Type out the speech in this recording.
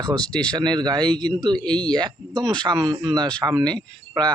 দেখো স্টেশনের গায়েই কিন্তু এই একদম সামনে প্রায়।